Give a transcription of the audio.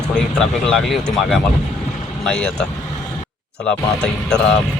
थोडी ट्रॅफिक लागली होती मागे आम्हाला, नाही आता. चला, आपण आता इंटर.